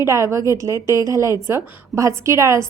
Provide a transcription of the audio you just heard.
डाळवं घेतले ते घालायचं. भाजकी डाळ असते.